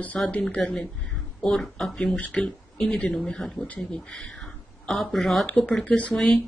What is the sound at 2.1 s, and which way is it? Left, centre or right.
Speech, left.